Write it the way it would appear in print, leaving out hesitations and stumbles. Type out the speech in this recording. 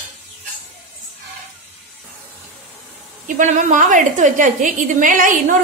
இப்போ நம்ம மாவை எடுத்து வச்சாச்சு. இது மேலே இன்னொரு